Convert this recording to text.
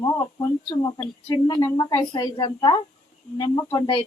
కొంచెం ఒక చిన్న నిమ్మకాయ సైజ్ అంతా నిమ్మపండు.